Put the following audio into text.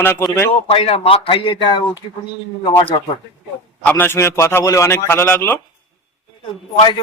করবেন। তো পাই না, মা খাইয়ে দেয়, ওইটুকুনি আমার যথেষ্ট। আপনার সঙ্গে কথা বলে অনেক ভালো লাগলো।